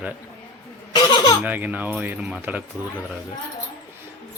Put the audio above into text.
ಹಿಂಗಾಗಿ ನಾವು ಏನು ಮಾತಾಡಕ್ಕೆ ಬರೋದಿಲ್ಲ ಅದ್ರಾಗ.